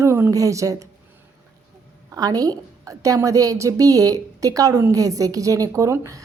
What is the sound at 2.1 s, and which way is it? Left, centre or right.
A woman's voice, right.